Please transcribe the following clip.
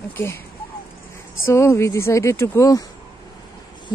Okay, so we decided to go.